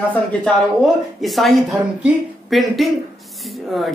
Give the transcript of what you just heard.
सिंहासन के चारों ओर ईसाई धर्म की पेंटिंग।